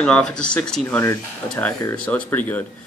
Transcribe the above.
Off, it's a 1600 attacker, so it's pretty good.